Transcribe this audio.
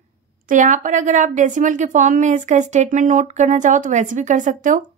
तो यहाँ पर अगर आप डेसिमल के फॉर्म में इसका स्टेटमेंट नोट करना चाहो तो वैसे भी कर सकते हो।